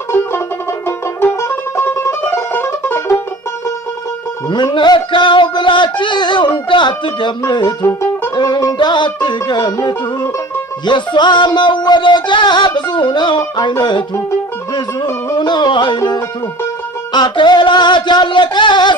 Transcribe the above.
ምነካው ብላችሁ እንዳትገምቱ፣ እንዳትገምቱ፣ የእሷ መወደጃ ብዙ ነው አይነቱ፣ ብዙ ነው አይነቱ። አካላት ያለቀ።